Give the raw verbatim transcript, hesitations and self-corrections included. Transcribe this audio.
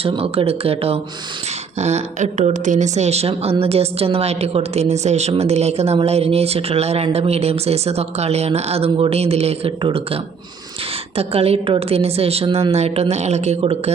ഒക്കെ എടുക്കുക കേട്ടോ. ഇട്ട് കൊടുത്തതിന് ശേഷം ഒന്ന് ജസ്റ്റ് ഒന്ന് വഴറ്റി കൊടുത്തതിന് ശേഷം ഇതിലേക്ക് നമ്മൾ അരിഞ്ഞു വെച്ചിട്ടുള്ള രണ്ട് മീഡിയം സൈസ് തക്കാളിയാണ്, അതും കൂടി ഇതിലേക്ക് ഇട്ട് കൊടുക്കുക. തക്കാളി ഇട്ട് കൊടുത്തതിന് ശേഷം നന്നായിട്ടൊന്ന് ഇളക്കി കൊടുക്കുക.